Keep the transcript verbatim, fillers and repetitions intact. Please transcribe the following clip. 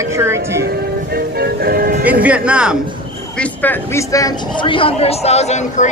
Security. In Vietnam, we, spent, we sent three hundred thousand Korean.